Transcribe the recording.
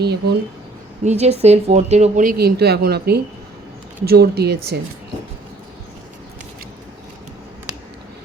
এখন নিজের সেলফ ওয়ার্থের ওপরেই কিন্তু এখন আপনি জোর দিয়েছেন।